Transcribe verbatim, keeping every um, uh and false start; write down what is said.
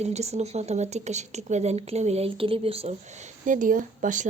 Birinci sınıf matematik eşitlik ve denklem ile ilgili bir soru. Ne diyor? Başla.